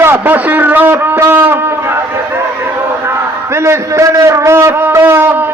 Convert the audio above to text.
বাসীর রক্ত, ফিলিস্তিনের রক্ত।